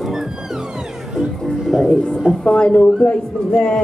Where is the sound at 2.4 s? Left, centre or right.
Centre.